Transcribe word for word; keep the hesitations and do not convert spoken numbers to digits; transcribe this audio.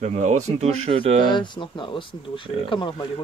Wir haben eine Außendusche da. Da ist noch eine Außendusche. Hier kann man noch mal die